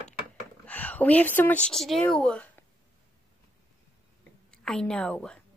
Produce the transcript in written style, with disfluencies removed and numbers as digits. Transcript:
We have so much to do. I know.